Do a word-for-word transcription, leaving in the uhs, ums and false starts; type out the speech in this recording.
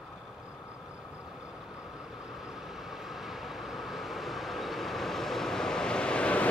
(no speech)